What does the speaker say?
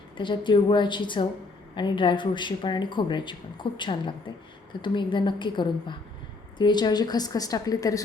त्याच्यात तिळगुळाची चव आणि ड्रायफ्रूट्सची पण आणि खोबऱ्याची पण खूप छान लागते. तर तुम्ही एकदा नक्की करून पहा. तिळीच्या ऐवजी खसखस टाकली तरी.